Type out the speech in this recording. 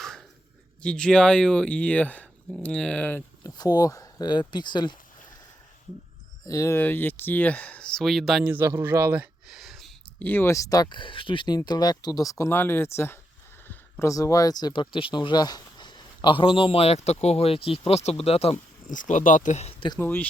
DJI і 4 Pixel, які свої дані загружали. І ось так штучний інтелект удосконалюється, розвивається і практично вже агронома як такого, який просто буде там складати технологічні.